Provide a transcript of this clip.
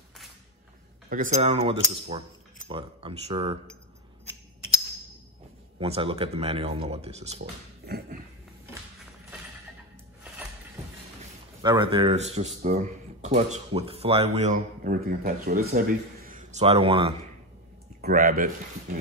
Like I said, I don't know what this is for, but I'm sure once I look at the manual, I'll know what this is for. That right there is just the clutch with flywheel, everything attached to it. It's heavy, so I don't want to grab it.